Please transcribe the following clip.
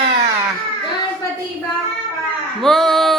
Ganpati Bappa.